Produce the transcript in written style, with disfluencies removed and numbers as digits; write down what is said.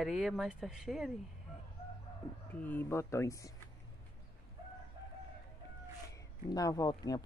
Areia, mas tá cheia de botões. Vamos dar uma voltinha.